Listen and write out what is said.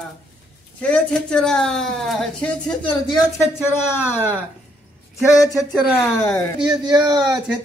ଛେ ଛେଚରା, ଛେ ଛେଚରା, ଦିଅ ଛେଚରା, ଛେ ଛେଚରା, ଦିଅ, ଦିଅ।